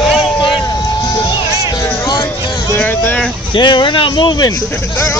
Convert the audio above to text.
Stay right there. Stay right there. Okay, we're not moving.